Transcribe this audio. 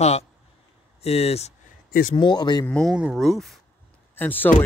Top is it's more of a moon roof, and so